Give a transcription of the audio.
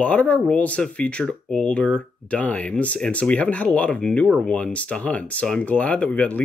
A lot of our rolls have featured older dimes, and so we haven't had a lot of newer ones to hunt. So I'm glad that we've at